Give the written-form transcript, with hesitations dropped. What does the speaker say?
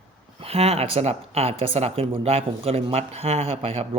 5 อาจจะสลับขึ้นบนได้ ผมก็เลยมัด 5 เข้าไปครับ